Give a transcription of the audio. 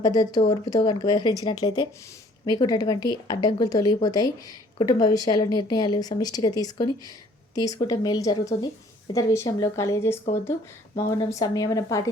పద్ధతితో ఓర్పుతో కనుక వ్యవహరించినట్లయితే మీకున్నటువంటి అడ్డంకులు తొలగిపోతాయి. కుటుంబ విషయాలు నిర్ణయాలు సమిష్టిగా తీసుకుంటే మేలు జరుగుతుంది. ఇతర విషయంలో కలుగజేసుకోవద్దు. మౌనం సంయమనం.